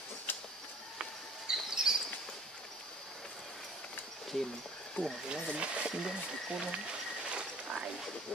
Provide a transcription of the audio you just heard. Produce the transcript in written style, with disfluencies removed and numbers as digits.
ជៀនពោះហ្នឹងក៏មានគូនោះ។